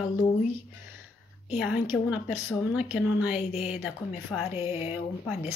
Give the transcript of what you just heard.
Lui è anche una persona che non ha idea da come fare un pan di.